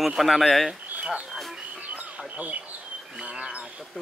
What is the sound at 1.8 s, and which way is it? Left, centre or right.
Bird, right.